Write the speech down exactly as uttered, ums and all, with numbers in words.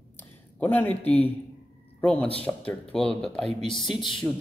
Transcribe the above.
Kunan iti Romans chapter twelve that I beseech you.